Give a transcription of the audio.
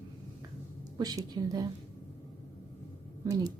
Bu şekilde minik.